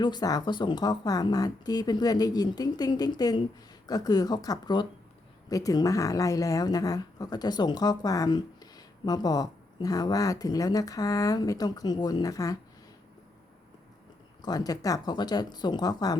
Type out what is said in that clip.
ลูกสาวก็ส่งข้อความมาที่เพื่อนๆได้ยินติ้งติ้งติ้งติ้งก็คือเขาขับรถ ไปถึงมหาลัยแล้วนะคะเขาก็จะส่งข้อความ มาบอกนะคะว่าถึงแล้วนะคะไม่ต้องกังวลนะคะ ก่อนจะกลับเขาก็จะส่งข้อความ